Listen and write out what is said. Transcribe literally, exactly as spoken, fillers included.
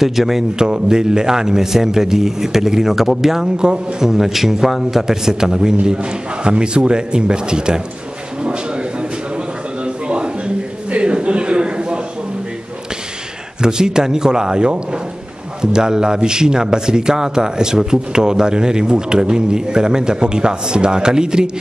Corteggiamento delle anime, sempre di Pellegrino Capobianco, un cinquanta per settanta, quindi a misure invertite. Rosita Nicolaio, dalla vicina Basilicata e soprattutto da Rionero in Vulture, quindi veramente a pochi passi da Calitri.